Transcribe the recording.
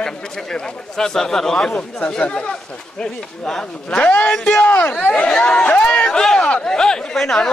Jai NTR! Jai NTR!